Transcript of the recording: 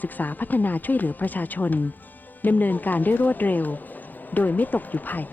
ศึกษาพัฒนาช่วยเหลือประชาชน ดำเนินการได้รวดเร็ว โดยไม่ตกอยู่ภาย